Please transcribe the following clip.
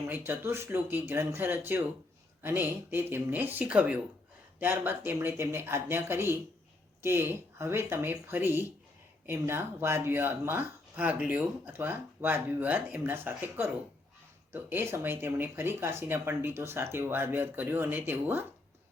તેમણે ચતુશ્લોકી ગ્રંથ રચ્યો અને તે તેમને શીખવ્યો. ત્યારબાદ તેમણે તેમને આજ્ઞા કરી કે હવે તમે ફરી એમના વાદ વિવાદમાં ભાગ લ્યો અથવા વાદ વિવાદ એમના સાથે કરો. તો એ સમયે તેમણે ફરી કાશીના પંડિતો સાથે વાદ વિવાદ કર્યો અને તેઓ